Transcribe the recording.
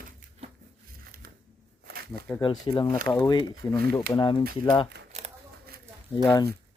Matagal silang nakauwi. Sinundo pa namin sila. Ayan.